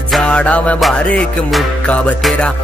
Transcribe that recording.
जाड़ा में बाहर एक मुक्का बतेरा।